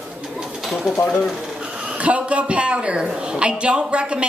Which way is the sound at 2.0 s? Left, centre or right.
Right.